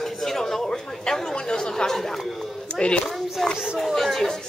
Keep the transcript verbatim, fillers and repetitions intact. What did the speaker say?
Because you don't know what we're talking. Everyone knows what I'm talking about. They do. Arms are sore. They do.